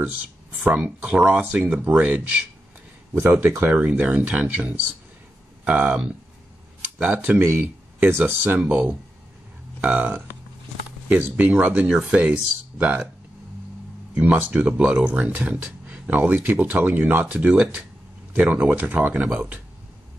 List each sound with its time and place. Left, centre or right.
0.7 s speech: right
3.3 s speech: right
3.7 s speech: centre
7.1 s speech: right
14.5 s speech: centre